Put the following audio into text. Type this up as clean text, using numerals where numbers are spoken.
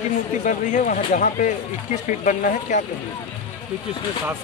की मूर्ति बन रही है वहाँ जहाँ पे 21 फीट बनना है, क्या कहेंगे? क्योंकि इसमें सात।